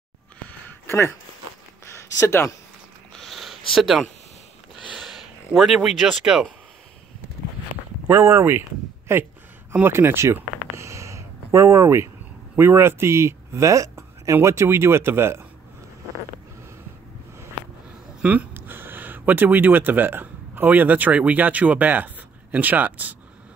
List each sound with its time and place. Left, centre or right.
0.5 s a sound: left
3.2 s a sound: centre
6.0 s speech: centre
8.1 s speech: right
8.4 s speech: right
9.7 s a sound: right
12.5 s speech: right
18.2 s speech: centre
18.5 s speech: right